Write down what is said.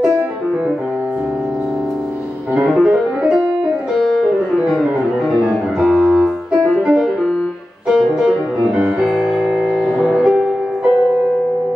(no speech)